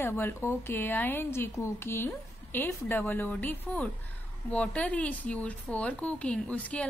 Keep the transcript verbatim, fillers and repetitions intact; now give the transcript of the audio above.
Double O K I N G cooking, F double O D food. Water is used for cooking. उसके।